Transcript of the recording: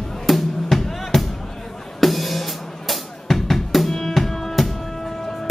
(no speech)